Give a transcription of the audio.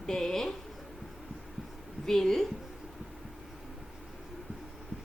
They will.